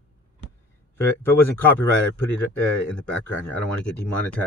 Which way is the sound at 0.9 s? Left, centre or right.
Centre.